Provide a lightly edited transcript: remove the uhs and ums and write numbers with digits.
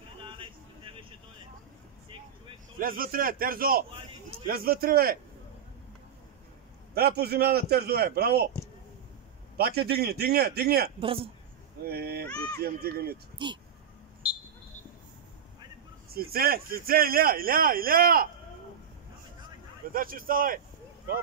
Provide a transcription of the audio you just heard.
Влез вътре, Терзо! Влез вътре, бе! Дай по земя на Терзо, бе! Браво! Пак я дигни, дигни, дигни! Бързо. Е, бе, ти имам дигането. С лице, с лице, Илия, Илия, Илия! Веднага ще ставай!